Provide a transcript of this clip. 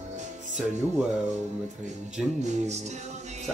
سعلوة ومدري وجني.